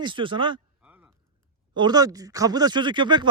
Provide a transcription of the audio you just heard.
İstiyorsan ha. Orada kapıda sözü köpek var.